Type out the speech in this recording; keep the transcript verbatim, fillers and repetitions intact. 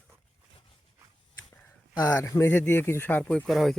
আর মেঝে দিয়ে কিছু সার প্রয়োগ করা হয়েছে।